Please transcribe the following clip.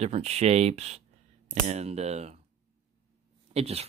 different shapes, and it just